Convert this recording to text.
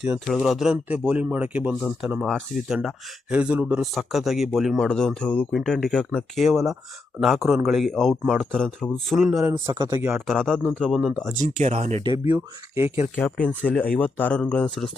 ಅಂತ ಹೇಳಿದ್ರು. ಅದರಂತೆ ಬೌಲಿಂಗ್ ಮಾಡೋಕ್ಕೆ ಬಂದಂಥ ನಮ್ಮ RCB ತಂಡ ಹೇಜಲ್ವುಡ್ ಅವರು ಸಖತ್ತಾಗಿ ಬೌಲಿಂಗ್ ಮಾಡೋದು ಅಂತ ಹೇಳ್ಬೋದು. ಕ್ವಿಂಟನ್ ಡಿಕಾಕ್ನ ಕೇವಲ 4 ರನ್ಗಳಿಗೆ ಔಟ್ ಮಾಡ್ತಾರೆ ಅಂತ ಹೇಳ್ಬೋದು. ಸುನಿಲ್ ನಾರಾಯಣ್ ಸಖತ್ತಾಗಿ ಆಡ್ತಾರೆ. ಅದಾದ ನಂತರ ಬಂದಂಥ ಅಜಿಂಕ್ಯ ರಹಾನೆ ಡೆಬ್ಯೂ KKR ಕ್ಯಾಪ್ಟನ್ಸಿಯಲ್ಲಿ 56 ರನ್ಗಳನ್ನು ಸಿಡಿಸ್ತಾರೆ.